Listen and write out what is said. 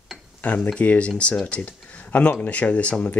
and the gears inserted. I'm not going to show this on the